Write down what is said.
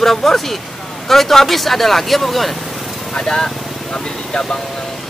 Berapa porsi? Kalau itu habis ada lagi apa bagaimana? Ada, ngambil di cabang.